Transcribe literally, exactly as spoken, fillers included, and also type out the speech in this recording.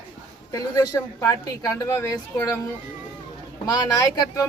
Telugu Desam party కండువా వేసుకోవడము, మా నాయకత్వం.